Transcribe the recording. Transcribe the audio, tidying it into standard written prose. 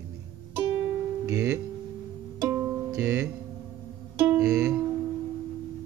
Ini G, C, E,